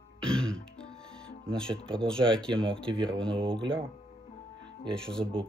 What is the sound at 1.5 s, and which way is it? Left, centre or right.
Speech, centre.